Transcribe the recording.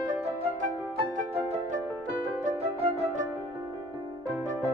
(no speech)